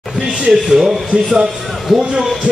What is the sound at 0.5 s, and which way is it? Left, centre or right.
Speech, centre.